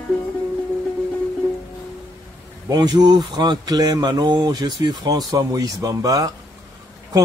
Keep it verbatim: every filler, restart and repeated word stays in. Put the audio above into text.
Bonjour Franklin Mano, je suis François Moïse Bamba.